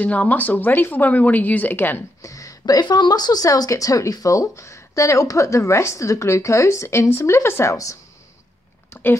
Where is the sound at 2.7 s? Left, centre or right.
Left.